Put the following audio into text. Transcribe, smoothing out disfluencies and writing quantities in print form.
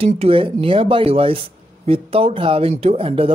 To a nearby device without having to enter the